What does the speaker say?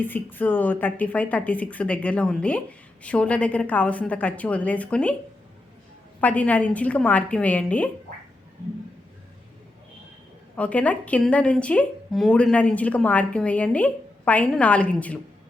6, 35, 36 దగ్గరలో ఉంది. షోల్డర్ దగ్గర కావాల్సినంత ఖర్చు వదిలేసుకుని 10.5 ఇంచులకు మార్కింగ్ వేయండి. ఓకేనా? కింద నుంచి 3.5 ఇంచులకు మార్కింగ్ వేయండి, పైన 4 ఇంచులు.